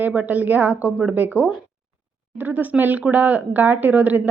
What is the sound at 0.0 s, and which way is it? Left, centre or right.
Speech, right.